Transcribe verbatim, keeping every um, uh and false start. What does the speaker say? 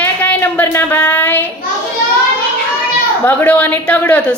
કયા કયા નંબરના ભાઈ? બગડો અને તગડો. તો.